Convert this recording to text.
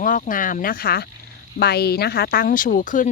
งอกงามนะคะ ใบนะคะตั้งชูขึ้น